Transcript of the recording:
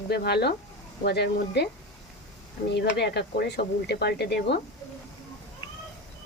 ভালো গজার মধ্যে। আমি এইভাবে এক এক করে সব উল্টে পাল্টে দেব।